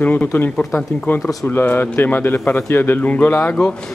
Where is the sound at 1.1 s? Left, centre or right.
Left.